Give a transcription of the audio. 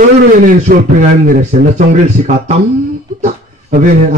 Rui nen sual pingai ni rek se na chongril sika tam tak. A vel hin.